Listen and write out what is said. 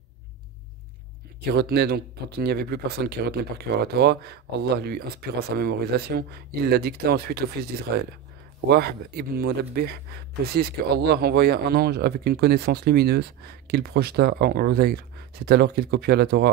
Qui retenait donc, quand il n'y avait plus personne qui retenait par cœur la Torah, Allah lui inspira sa mémorisation, il la dicta ensuite au fils d'Israël. Wahb ibn Munabbih précise que Allah envoya un ange avec une connaissance lumineuse qu'il projeta en Uzayr. C'est alors qu'il copia la Torah.